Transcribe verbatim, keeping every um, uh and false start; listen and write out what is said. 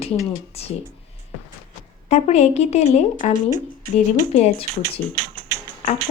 উঠিয়ে নিচ্ছি। তারপর একই তেলে আমি দিয়ে দিব পেঁয়াজ কুচি। আপনার।